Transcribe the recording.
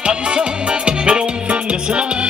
Pero un fin de semana.